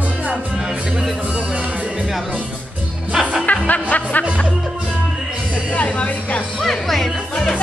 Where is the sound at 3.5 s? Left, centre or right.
Left.